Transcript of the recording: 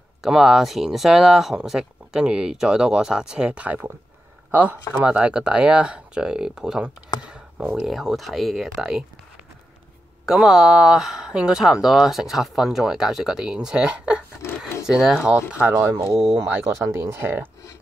咁啊，前箱啦，紅色，跟住再多個剎車軚盤。好，咁啊，第一個底啦，最普通，冇嘢好睇嘅底。咁啊，應該差唔多啦，成7分鐘嚟介紹架電車。算啦，我太耐冇買過新電車啦。